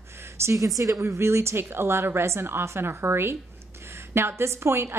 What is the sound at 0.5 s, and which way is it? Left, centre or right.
Speech, right.